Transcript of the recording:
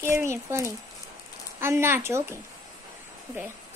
Scary and funny. I'm not joking. Okay.